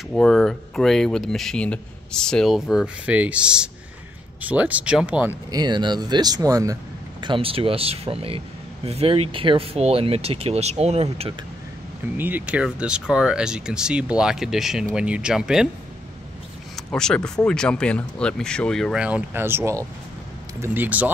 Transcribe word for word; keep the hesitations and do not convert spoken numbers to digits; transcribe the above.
Were gray with the machined silver face. So let's jump on in. Uh, this one comes to us from a very careful and meticulous owner who took immediate care of this car. As you can see, black edition when you jump in. Or sorry, before we jump in, let me show you around as well. Then the exhaust.